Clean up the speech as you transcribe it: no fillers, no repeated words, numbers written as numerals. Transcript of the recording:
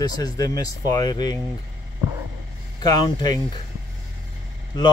This is the misfiring counting.